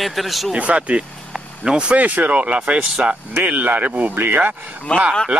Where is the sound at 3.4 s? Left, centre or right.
Right.